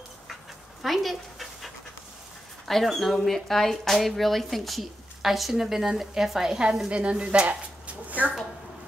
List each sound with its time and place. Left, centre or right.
0.8 s dog: centre
2.7 s speech: centre
6.9 s speech: right
7.4 s a sound: right